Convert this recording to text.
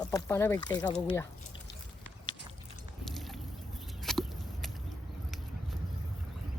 पप्पांना भेटते का बघूया.